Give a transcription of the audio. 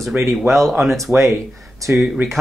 Already well on its way to recovery.